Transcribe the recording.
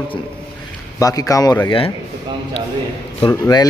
बाकी काम और रह गया है। तो काम चालू है। तो रैली।